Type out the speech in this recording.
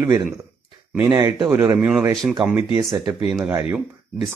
വരുന്നത്. മെയിനായിട്ട് ഒരു റെമ്യൂണറേഷൻ കമ്മിറ്റിയെ സെറ്റപ്പ് ചെയ്യുന്ന കാര്യവും.